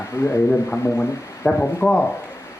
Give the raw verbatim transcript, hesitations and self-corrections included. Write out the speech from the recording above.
ไอ้เรื่องผังเมืองวันนี้ แต่ผมก็